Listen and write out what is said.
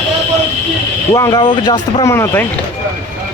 वांगावक जास्त प्रमाणात आहे.